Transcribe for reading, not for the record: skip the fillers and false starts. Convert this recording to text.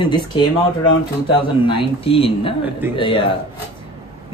This came out around 2019. I think so. Yeah.